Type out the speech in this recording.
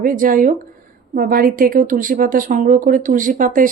যাই হোক, বা বাড়ি থেকেও তুলসী পাতা সংগ্রহ করে তুলসী পাতা।